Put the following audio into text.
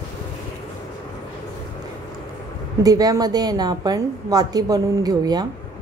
दिव्यामध्ये आहे ना आपण वाती बनवून घेऊया.